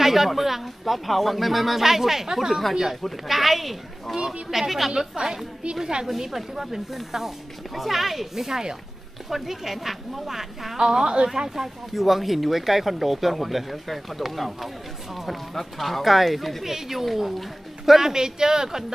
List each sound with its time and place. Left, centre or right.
0.0 s a sound: centre
0.3 s speech: centre
4.2 s speech: centre
4.9 s speech: centre
8.5 s speech: centre
9.3 s speech: centre
10.8 s speech: right; by 17.5 s centre
17.8 s speech: centre